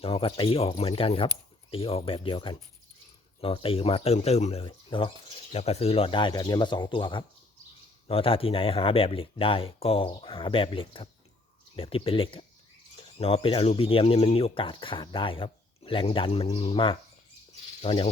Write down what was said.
เนาะก็ตีออกเหมือนกันครับ ตีออกแบบเดียวกัน เนาะตีมาเติมๆเลยเนาะแล้วก็ซื้อหลอดได้แบบนี้มา2ตัวครับ เนาะถ้าที่ไหนหาแบบเหล็กได้ก็หาแบบเหล็กครับ แบบที่เป็นเหล็ก เนาะเป็นอลูมิเนียมเนี่ยมันมีโอกาสขาดได้ครับ แรงดันมันมาก เนาะอย่าง